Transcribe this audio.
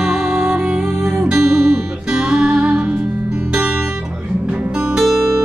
れるか。